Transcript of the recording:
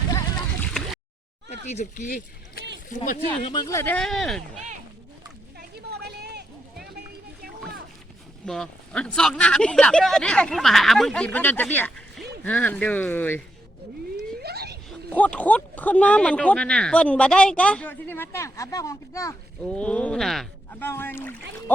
ปฏิสุกี้ กูมาซื้อให้มึงเลยเด้อ บ่ ซองหน้ากูแบบเนี่ย กูมาหามึงกินมันย้อนจะเนี่ย เด้อ ขุด ขุดขึ้นมา มันขุดเปิ้นบ่ได้กะ Duduk sini matang. Abang orang Kedah. โอ้ น่ะ Abang orang.